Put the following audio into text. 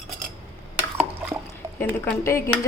ఎందుకంటే గింజ.